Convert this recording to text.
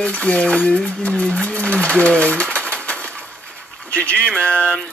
Give me a dog. GG, man.